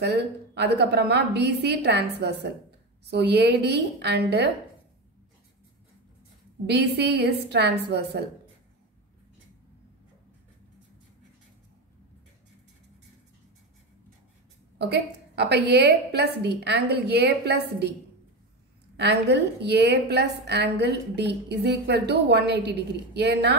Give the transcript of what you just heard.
அதுக்கப்புறமா BC transversal. So AD and BC is transversal. Okay, அப்ப A plus D, angle A plus D, angle A plus angle D is equal to 180 degree. ஏன்னா